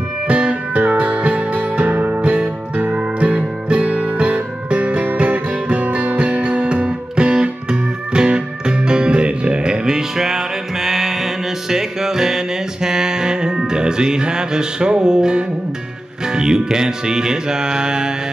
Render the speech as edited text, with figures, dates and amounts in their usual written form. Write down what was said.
There's a heavy shrouded man, a sickle in his hand. Does he have a soul? You can't see his eyes.